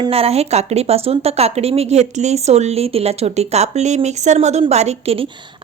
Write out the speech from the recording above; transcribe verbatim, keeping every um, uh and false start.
बनणार आहे काकडीपासून. तर काकडी मी घेतली, सोलली, तिला छोटी कापली, मिक्सरमधून बारीक केली.